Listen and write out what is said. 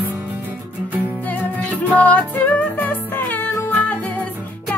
There is more to this than why this.